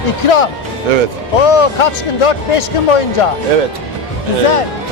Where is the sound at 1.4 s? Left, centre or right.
Left.